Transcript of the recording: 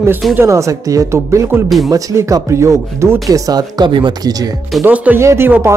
में सूजन आ सकती है। तो बिल्कुल भी मछली का प्रयोग दूध के साथ कभी मत कीजिए। तो दोस्तों ये थी वो 5